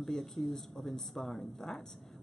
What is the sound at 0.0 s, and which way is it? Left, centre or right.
Speech, centre.